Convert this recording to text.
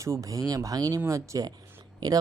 কিছু ভেঙে ভাঙিনি মনে হচ্ছে। এটা।